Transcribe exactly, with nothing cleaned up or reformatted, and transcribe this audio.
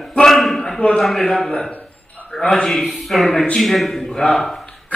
Pan atua jang le lak la raji government chingen pungkha.